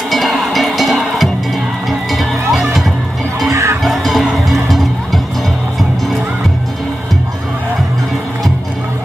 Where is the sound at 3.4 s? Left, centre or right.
Right.